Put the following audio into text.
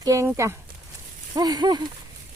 เก่งจ้ะ